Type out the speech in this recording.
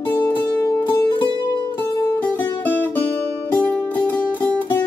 (no speech)